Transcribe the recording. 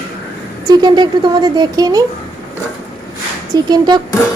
চিকেনটা একটু তোমাদের দেখিয়ে নিই। চিকেনটা।